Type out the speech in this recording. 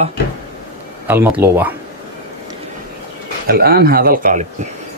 المطلوبة. الآن هذا القالب.